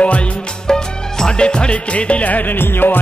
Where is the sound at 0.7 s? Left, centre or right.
Centre; by 2.5 s left.